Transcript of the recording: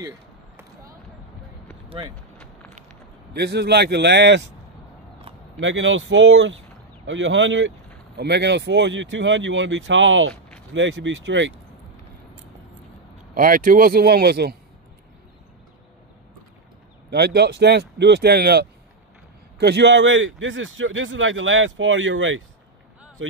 Here. Sprint. This is like the last, making those fours of your 100 or making those fours of your 200. You want to be tall. His legs should be straight. All right, two whistles, one whistle. Now don't stand, do it standing up. Because you already, this is like the last part of your race. So